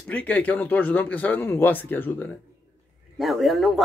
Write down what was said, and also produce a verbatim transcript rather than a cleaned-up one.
Explica aí que eu não estou ajudando, porque a senhora não gosta que ajuda, né? Não, eu não gosto.